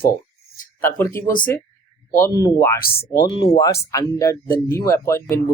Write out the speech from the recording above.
4। তারপর কি বলছে? Onwards under the new appointment.